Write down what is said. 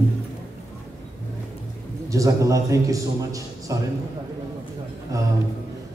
Jazakallah, thank you so much, Sarin.